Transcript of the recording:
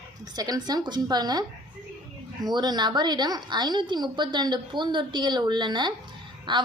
Second sum question பாருங்கள். ஒரு நபரிடம் 532 பூந்தொட்டிகள் உள்ளன.